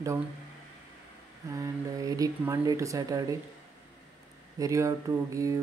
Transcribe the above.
Down and edit Monday to Saturday. There you have to give.